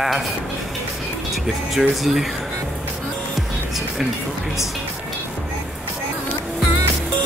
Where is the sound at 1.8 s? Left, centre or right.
Centre.